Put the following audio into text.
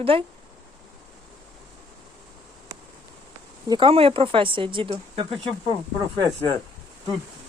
Людей? Яка моя професія, діду? Так а що професія? Тут.